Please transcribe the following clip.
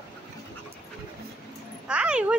Hi, who's